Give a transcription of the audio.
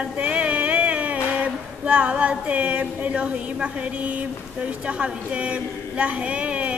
ועבדתם אלוהים אחרים, והשתחוויתם להם.